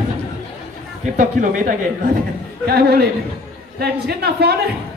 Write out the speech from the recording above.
Gebt doch Kilometergeld, Leute. Kein Problem. Vielleicht einen Schritt nach vorne.